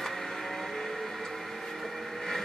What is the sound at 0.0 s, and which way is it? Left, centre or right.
Vehicle, centre.